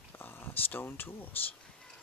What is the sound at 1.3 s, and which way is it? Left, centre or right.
Speech, left.